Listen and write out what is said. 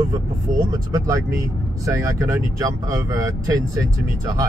Overperform. It's a bit like me saying I can only jump over a 10 centimeter height.